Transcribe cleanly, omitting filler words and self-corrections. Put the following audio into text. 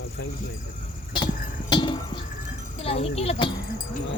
सांगितलं. तिला हे केलं का?